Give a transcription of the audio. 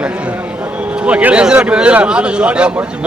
சும்மா கேளுங்க.